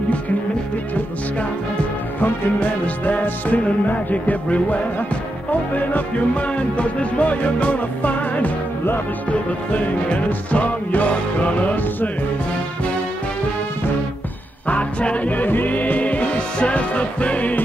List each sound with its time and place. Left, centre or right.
2.1 s music: left
2.8 s music: left
5.8 s music: left
14.7 s music: left